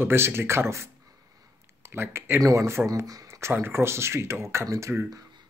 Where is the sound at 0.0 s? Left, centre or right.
Right.